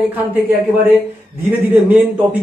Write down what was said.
এখান থেকে একেবারে ধীরে ধীরে মেন টপিক।